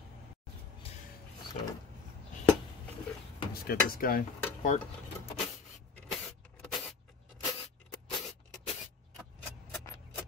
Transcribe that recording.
So let's get this guy apart.